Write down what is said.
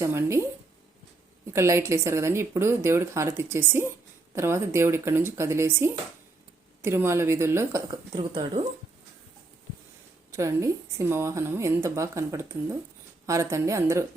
అండి. ఇక్కడ లైట్లు వేశారు కదండి. ఇప్పుడు దేవుడికి హారతి ఇచ్చేసి తర్వాత దేవుడు ఇక్కడ నుంచి కదిలేసి తిరుమల వీధుల్లో తిరుగుతాడు. చూడండి, సింహవాహనం ఎంత బాగా కనపడుతుందో. హారతి అండి. అందరూ.